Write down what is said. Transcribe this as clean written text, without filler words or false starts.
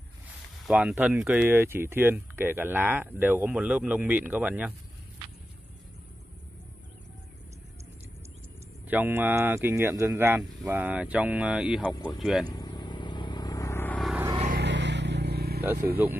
Toàn thân cây chỉ thiên kể cả lá đều có một lớp lông mịn các bạn nhé. Trong kinh nghiệm dân gian và trong y học cổ truyền đã sử dụng.